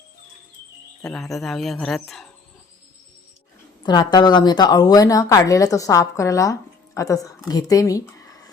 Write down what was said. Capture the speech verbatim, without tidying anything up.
चला, आता जाऊया घरात. तर आता बघा, मी आता अळू आहे ना काढलेला, तो साफ करायला आता घेते मी.